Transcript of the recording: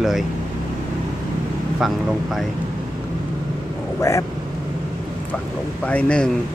เลย ฝังลงไป แวบ ฝังลงไปหนึ่ง